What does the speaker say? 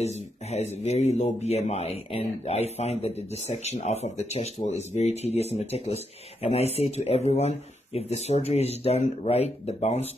Has very low BMI, and I find that the dissection off of the chest wall is very tedious and meticulous. And I say to everyone, if the surgery is done right, the bounce